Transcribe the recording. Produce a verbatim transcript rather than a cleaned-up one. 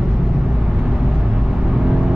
(no speech)